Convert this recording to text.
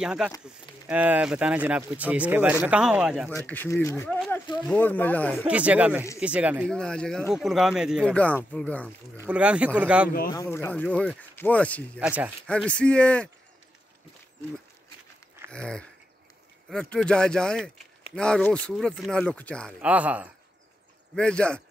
यहाँ का बताना जनाब कुछ इसके बारे में। कहाँ हो आज आप? कश्मीर में। बहुत मजा आया। किस जगह में? किस जगह में? जगह वो कुलगाम है। कुलगाम, कुलगाम, कुलगाम ही कुलगाम। कुलगाम जो है बहुत अच्छी है। अच्छा। है इसी है रट्टो जाए जाए ना रो सूरत ना लुक चारे। आहा। मैं।